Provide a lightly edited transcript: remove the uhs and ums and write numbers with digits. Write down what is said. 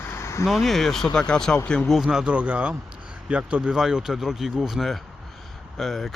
No nie jest to taka całkiem główna droga, jak to bywają te drogi główne.